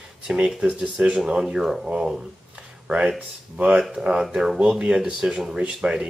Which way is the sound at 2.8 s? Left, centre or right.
Right.